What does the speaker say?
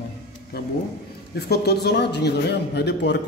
Acabou. E ficou todo isoladinho, tá vendo? Aí depois,